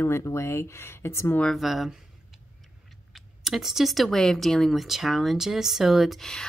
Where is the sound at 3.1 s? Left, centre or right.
Centre.